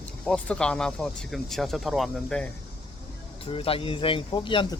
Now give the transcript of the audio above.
버스가 안 와서 지금 지하철 타러 왔는데 둘 다 인생 포기한 듯.